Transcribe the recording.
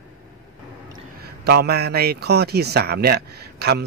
ต่อมาในข้อที่3เนี่ยคำ